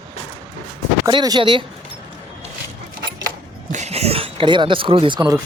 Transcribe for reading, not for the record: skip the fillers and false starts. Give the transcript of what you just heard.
కడి ఋషి, అది కడిగారు అంటే స్క్రూ తీసుకున్నారు.